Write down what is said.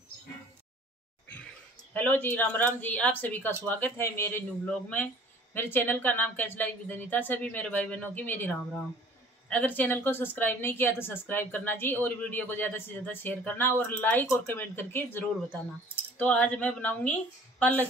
Hello जी, राम राम जी, आप सभी का स्वागत है मेरे न्यू ब्लॉग में। मेरे चैनल का नाम catch life with Anita. सभी मेरे भाई बहनों की मेरी राम राम। अगर चैनल को सब्सक्राइब नहीं किया तो सब्सक्राइब करना जी, और वीडियो को ज़्यादा से ज़्यादा शेयर करना और लाइक और कमेंट करके ज़रूर बताना। तो आज मैं बनाऊंगी पालक।